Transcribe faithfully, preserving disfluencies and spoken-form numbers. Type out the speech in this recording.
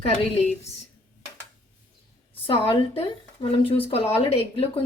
Curry leaves, salt మనం చూసుకోవాలి. Already ఎగ్లో కొంచెం.